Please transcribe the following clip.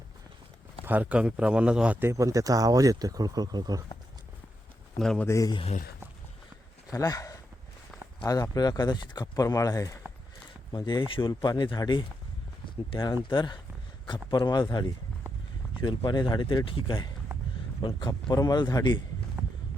फार कमी प्रमाणात वाहते, पण त्याचा आवाज येतोय खळखळ खळखळ. नर्मदे हर. चला, आज आपल्याला कदाचित खप्परमाळ आहे, म्हणजे शूलपाणी झाडी, त्यानंतर खप्परमाळ झाडी. शूलपाणी झाडी तरी ठीक आहे, पण खप्परमाळ झाडी.